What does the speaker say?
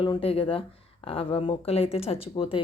ఉంటాయి కదా, ఆ మొక్కలు అయితే చచ్చిపోతాయి.